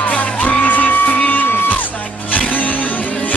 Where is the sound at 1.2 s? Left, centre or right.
Left.